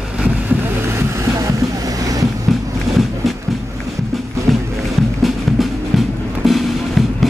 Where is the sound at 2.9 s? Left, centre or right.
Centre.